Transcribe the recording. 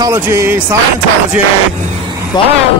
Scientology. Bye.